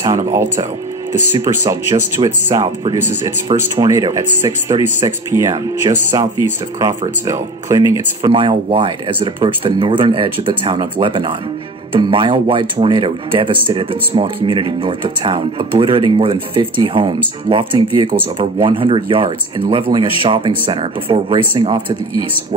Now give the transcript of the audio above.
Town of Alto. The supercell just to its south produces its first tornado at 6:36 p.m., just southeast of Crawfordsville, claiming its mile wide as it approached the northern edge of the town of Lebanon. The mile-wide tornado devastated the small community north of town, obliterating more than 50 homes, lofting vehicles over 100 yards, and leveling a shopping center before racing off to the east.